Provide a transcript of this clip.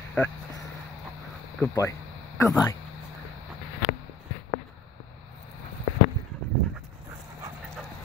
Goodbye. Goodbye.